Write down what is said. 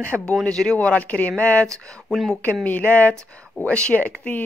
نحبوا نجري وراء الكريمات والمكملات وأشياء كثير.